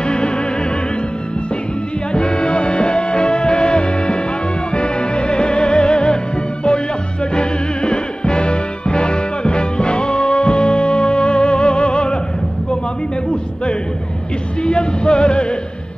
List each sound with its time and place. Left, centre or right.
0.0 s music: left
2.1 s music: left
7.3 s music: left
14.6 s music: left